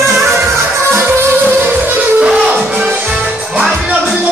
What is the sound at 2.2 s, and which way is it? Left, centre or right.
Music, centre.